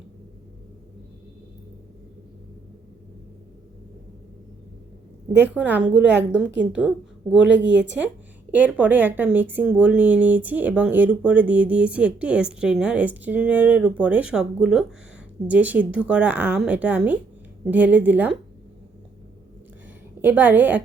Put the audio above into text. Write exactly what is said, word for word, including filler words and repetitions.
দেখুন, আমগুলো একদম কিন্তু গলে গিয়েছে। এরপরে একটা মিক্সিং বোল নিয়ে নিয়েছি এবং এর উপরে দিয়ে দিয়েছি একটি স্ট্রেনার। স্ট্রেনারের উপরে সবগুলো যে সিদ্ধ করা আম এটা আমি ঢেলে দিলাম। এবারে।